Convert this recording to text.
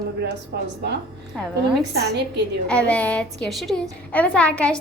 Biraz fazla. Evet. Bunu mikserleyip geliyoruz. Evet, görüşürüz. Evet arkadaşlar.